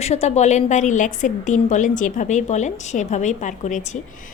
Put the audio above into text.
অলসতা বলেন বা রিল্যাক্সের দিন বলেন, যেভাবেই বলেন সেভাবেই পার করেছি।